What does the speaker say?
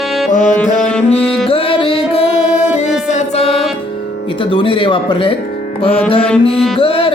प ध नि ग रे ग रे सा चा. इथं दोन्ही रे वापरले आहेत. प ध नि ग.